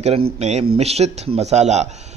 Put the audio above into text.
ने मिश्रित मसाला।